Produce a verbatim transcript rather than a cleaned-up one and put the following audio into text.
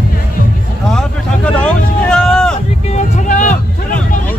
아, 앞에 잠깐 나오시세요. 차량! 차량!